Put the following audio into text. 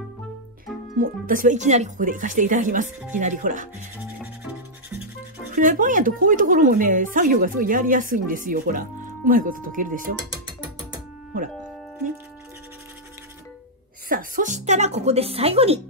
もう私はいきなりここで行かせていただきます。いきなりほら。フライパンやとこういうところもね、作業がすごいやりやすいんですよ。ほら。うまいこと溶けるでしょ。ほら。ね。さあ、そしたらここで最後に。